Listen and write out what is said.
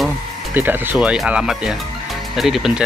Tidak sesuai alamat ya. Jadi dipencet.